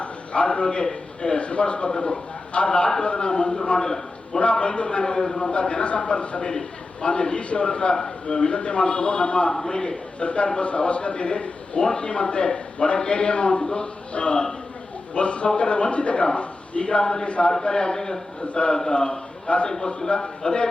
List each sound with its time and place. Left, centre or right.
0.0 s a sound: left
1.2 s a man's voice: left
3.8 s a man's voice: centre
4.6 s a man's voice: left
5.4 s a man's voice: left
10.2 s a man's voice: left
17.2 s a man's voice: left
17.6 s a man's voice: left
18.5 s a man's voice: left
19.6 s a man's voice: left